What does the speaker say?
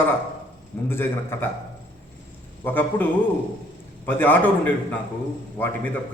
ముందు జరిగిన కథ. ఒకప్పుడు 10 ఆటోలు ఉండేవి నాకు. వాటి మీద.